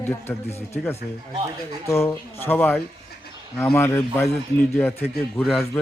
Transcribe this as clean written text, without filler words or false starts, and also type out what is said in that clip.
ডেটটা দিছি, ঠিক আছে? তো সবাই আমার এই বায়েজিদ মিডিয়া থেকে ঘুরে আসবেন।